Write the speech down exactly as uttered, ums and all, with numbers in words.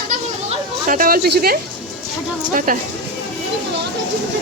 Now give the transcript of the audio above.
Tata ball পিসুকে, tata.